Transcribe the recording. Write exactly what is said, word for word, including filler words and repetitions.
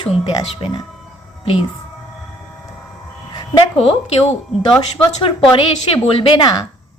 শুনতে আসবে না, প্লিজ। দেখো, কেউ দশ বছর পরে এসে বলবে না।